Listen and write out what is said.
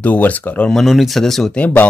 2 वर्ष का, और मनोनीत सदस्य होते हैं 52।